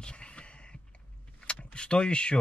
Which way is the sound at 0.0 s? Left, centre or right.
Left.